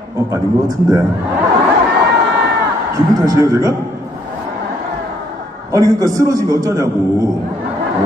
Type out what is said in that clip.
아닌 것 같은데. 기분 탓이에요, 제가? 아니, 그러니까 쓰러지면 어쩌냐고.